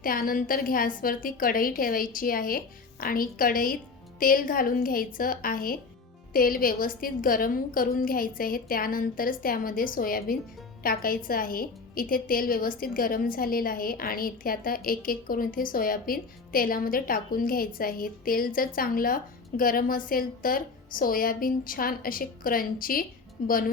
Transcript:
त्यानंतर गॅसवरती कढई ठेवायची आहे आणि कढईत तेल घालून घ्यायचं आहे. तेल व्यवस्थित गरम करून घ्यायचं आहे, त्यानंतरच त्यामध्ये सोयाबीन टाकायचं आहे. इथे तेल व्यवस्थित गरम झालेलं आहे आणि इथे आता एक एक करून इथे सोयाबीन तेलामध्ये टाकून घ्यायचं आहे. तेल जर चांगलं गरम असेल तर सोयाबीन छान असे क्रंची बनून.